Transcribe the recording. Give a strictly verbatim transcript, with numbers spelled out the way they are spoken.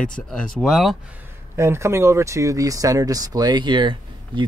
As well. And coming over to the center display here, you